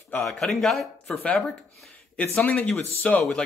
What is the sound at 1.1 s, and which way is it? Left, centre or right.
Speech, centre.